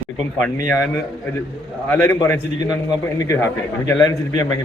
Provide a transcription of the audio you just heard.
ഇപ്പം ഫണ്ണിയാണ് എല്ലാവരും പറയും ചിരിക്കുന്നതാണ്. അപ്പോൾ എനിക്ക് ഹാപ്പിയാണ്. എനിക്ക് എല്ലാവരും ചിരിപ്പിക്കാൻ ഭയങ്കര.